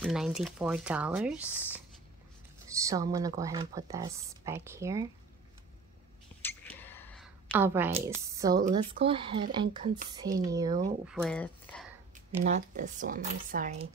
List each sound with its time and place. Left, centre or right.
0.0 s speech: centre
6.4 s a sound: centre
7.9 s speech: centre
11.1 s speech: centre
12.4 s speech: right